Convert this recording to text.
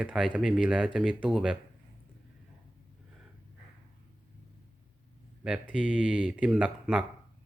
ศไทยจะไม่มีแล้วจะมีตู้แบบ ที่มันหนักหนัก